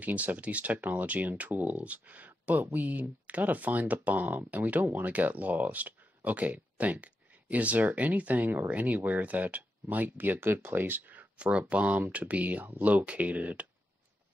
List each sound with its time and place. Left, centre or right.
0.0 s speech: right